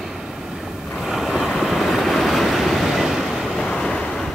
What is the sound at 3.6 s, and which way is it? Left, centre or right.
Vehicle, centre.